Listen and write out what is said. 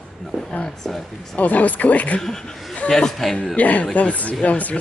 Not quite, so I think so. Oh, that was quick. Yeah, I just painted it really quickly. That was really.